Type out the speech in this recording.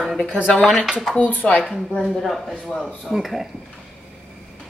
Because I want it to cool so I can blend it up as well. So. Okay.